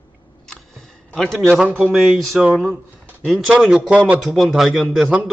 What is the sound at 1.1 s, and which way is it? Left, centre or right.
Speech, centre.